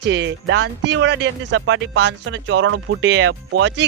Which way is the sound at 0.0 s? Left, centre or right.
Right.